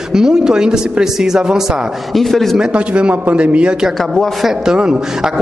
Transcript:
Muito ainda se precisa avançar. Infelizmente, nós tivemos uma pandemia que acabou afetando a